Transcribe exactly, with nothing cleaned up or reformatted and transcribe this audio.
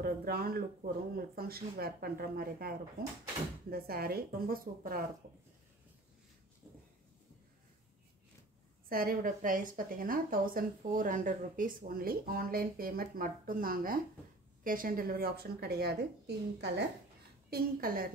ஒரு grand look வரும். உங்களுக்கு ஃபங்க்ஷனுக்கு வேர் பண்ணுற மாதிரி தான் இருக்கும். இந்த சாரீ ரொம்ப சூப்பராக இருக்கும். சாரியோட ப்ரைஸ் பார்த்தீங்கன்னா thousand four hundred rupees only. Online payment மட்டும்தாங்க, cash on delivery option கிடையாது. Pink colour, pink colour.